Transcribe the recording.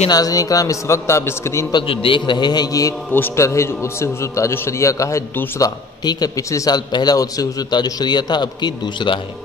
नाज़रीन इकराम, इस वक्त आप स्क्रीन पर जो देख रहे हैं ये एक पोस्टर है जो उर्स हुज़ूर ताजुश्शरिया का है, दूसरा, ठीक है। पिछले साल पहला उर्स हुज़ूर ताजुश्शरिया था, अब की दूसरा है।